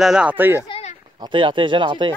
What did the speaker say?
لا لا، عطية عطية عطية جنى عطية.